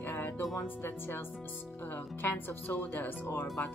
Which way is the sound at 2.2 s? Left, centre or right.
Left.